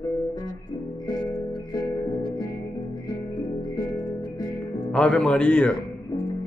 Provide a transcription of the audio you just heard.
Ave Maria.